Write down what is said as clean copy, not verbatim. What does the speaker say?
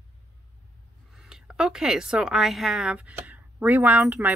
Okay, so I have rewound my